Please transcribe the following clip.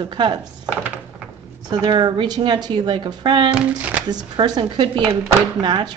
of Cups. So they're reaching out to you like a friend. This person could be a good match.